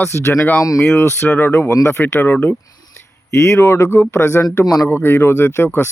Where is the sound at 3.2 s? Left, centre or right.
Left.